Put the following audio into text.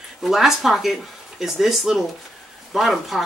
The last pocket is this little bottom pocket.